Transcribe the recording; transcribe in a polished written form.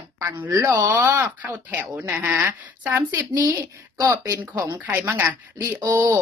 ปังรอเข้าแถวนะฮะ30นี้ก็เป็นของใครมั่งอะลีโอ